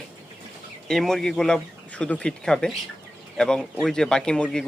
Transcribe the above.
এই মুরগিগুলো শুধু ফিট খাবে এবং ওই যে বাকি মুরগি।